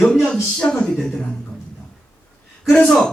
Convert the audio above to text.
염려하기 시작하게 되더라는 겁니다. 그래서.